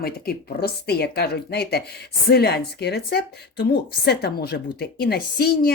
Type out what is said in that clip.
Такий простий, як кажуть, знаєте, селянський рецепт, тому все там може бути і насіння.